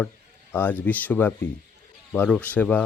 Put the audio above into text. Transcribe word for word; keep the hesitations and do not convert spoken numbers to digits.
আজ বিশ্বব্যাপী মানব সেবা।